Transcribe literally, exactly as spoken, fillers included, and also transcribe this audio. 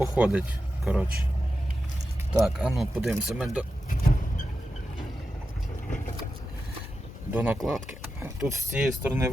Походить, коротше. Так, а ну подивимося ми до, до накладки. Тут з цієї сторони.